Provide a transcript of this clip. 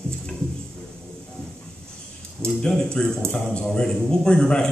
We've done it 3 or 4 times already, but we'll bring her back.